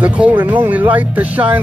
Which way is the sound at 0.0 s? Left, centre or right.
Right.